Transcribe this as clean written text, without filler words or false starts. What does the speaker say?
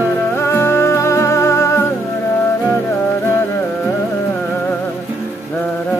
रा।